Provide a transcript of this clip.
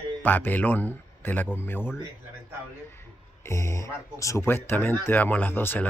papelón de la Conmebol. Supuestamente vamos a las 12 de la